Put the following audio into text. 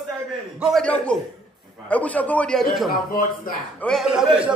Go where the go. Abusua go where the education. Abusua.